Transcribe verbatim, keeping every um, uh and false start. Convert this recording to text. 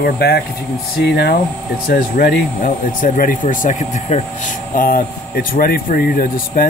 We're back. If you can see now, it says ready. Well, it said ready for a second there. Uh, it's ready for you to dispense.